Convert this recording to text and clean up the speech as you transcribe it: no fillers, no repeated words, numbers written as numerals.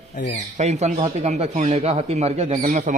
सही इंसान को हाथी काम का छोड़ने का, हाथी मर गया जंगल में।